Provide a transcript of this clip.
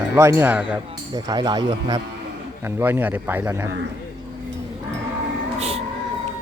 ร้อยเนื้อครับได้ขายหลายอยู่นะครับ นั่นร้อยเนื้อได้ไปแล้วนะครับ